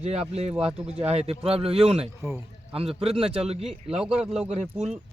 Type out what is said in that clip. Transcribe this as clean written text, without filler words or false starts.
जे आपले वाहतुकीचे आहे ते प्रॉब्लेम येऊ नये. हो. आमचा प्रयत्न चालू की लवकरात लवकर हे पूल.